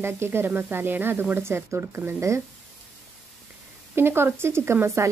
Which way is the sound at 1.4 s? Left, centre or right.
Right.